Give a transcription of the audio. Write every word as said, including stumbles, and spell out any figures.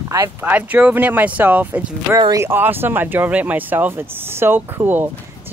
I've, I've driven it myself. It's very awesome. I've driven it myself. It's so cool.